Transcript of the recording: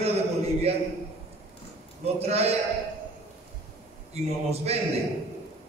De Bolivia lo trae y nos los vende.